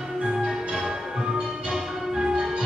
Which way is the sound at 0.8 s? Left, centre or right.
Centre.